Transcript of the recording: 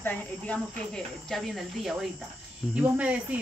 Digamos que ya viene el día ahorita. Y vos me decís,